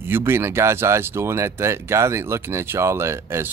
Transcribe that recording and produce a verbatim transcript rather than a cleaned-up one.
You being in God's eyes doing that, that God ain't looking at y'all as